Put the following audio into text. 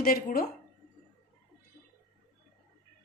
হলুদের গুঁড়ো।